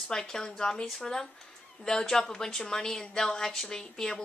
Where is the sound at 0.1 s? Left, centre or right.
Centre.